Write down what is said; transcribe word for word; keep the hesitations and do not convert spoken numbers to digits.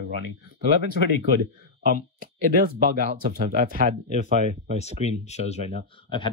Running. The eleven's really good. Um, it does bug out sometimes. I've had, if I, my screen shows right now, I've had